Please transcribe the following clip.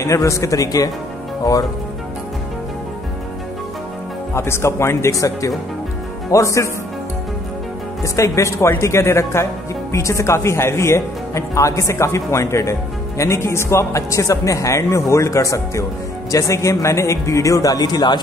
Liner brush के तरीके है और आप इसका पॉइंट देख सकते हो। और सिर्फ इसका एक बेस्ट क्वालिटी क्या दे रखा है, ये पीछे से काफ़ी हैवी है एंड आगे से काफ़ी पॉइंटेड है, यानी कि इसको आप अच्छे से अपने हैंड में होल्ड कर सकते हो। जैसे कि मैंने एक वीडियो डाली थी लास्ट।